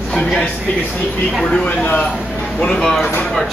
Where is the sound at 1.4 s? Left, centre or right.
Centre.